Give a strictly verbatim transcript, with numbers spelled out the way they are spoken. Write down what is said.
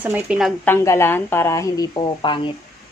Sa may pinagtanggalan para hindi po pangit.